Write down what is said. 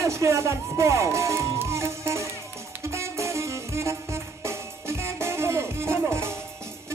На танцпол. Come on, come on.